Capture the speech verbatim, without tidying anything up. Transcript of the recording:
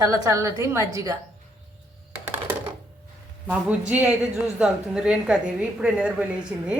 చల్ల చల్లటి మజ్జిగ. మా బుజ్జి అయితే జ్యూస్ తాగుతుంది. రేణుకాదేవి ఇప్పుడే నిద్రపోయి లేచింది.